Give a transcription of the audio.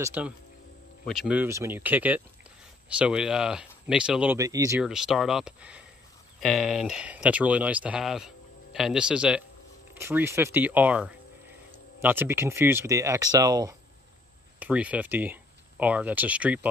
System, which moves when you kick it, so it makes it a little bit easier to start up, and that's really nice to have. And this is a 350R, not to be confused with the XL 350R. That's a street bike.